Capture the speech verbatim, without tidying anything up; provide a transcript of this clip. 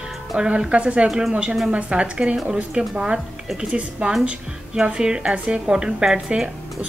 और हल्का सा सर्कुलर मोशन में मसाज करें और उसके बाद किसी स्पंज या फिर ऐसे कॉटन पैड से।